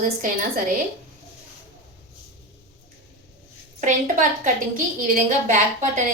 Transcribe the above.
బ్లౌజెస్కైనా సరే front part కటింగ్కి ఈ విధంగా బ్యాక్ పార్ట్ అనేది.